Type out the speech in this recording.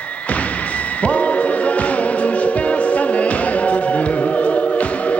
Confusão dos pensamentos meus.